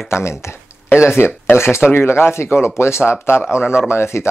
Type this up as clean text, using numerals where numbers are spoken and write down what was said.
Correctamente. Es decir, el gestor bibliográfico lo puedes adaptar a una norma de